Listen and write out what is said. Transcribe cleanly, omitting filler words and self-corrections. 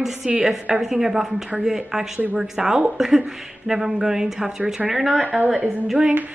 To see if everything I bought from Target actually works out and if I'm going to have to return it or not. Ella is enjoying.